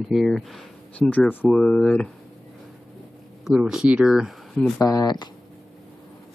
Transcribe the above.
Here, some driftwood, little heater in the back.